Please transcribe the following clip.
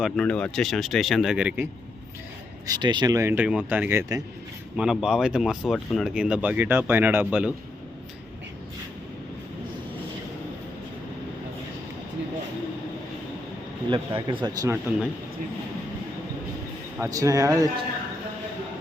అటు నుండి వచ్చేసాం స్టేషన్ దగ్గరికి. స్టేషన్లో ఎంట్రీ మొత్తానికి అయితే మన బావ అయితే మస్తు పట్టుకున్నాడు. కింద బకెటా పైన డబ్బాలు. ఇలా ప్యాకెట్స్ వచ్చినట్టున్నాయి. వచ్చినాయా?